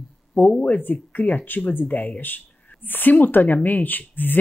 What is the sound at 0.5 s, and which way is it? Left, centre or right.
Speech, left.